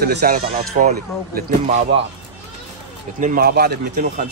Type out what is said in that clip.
اللي سألت على اطفالي. الاثنين مع بعض، الاثنين مع بعض ب 250.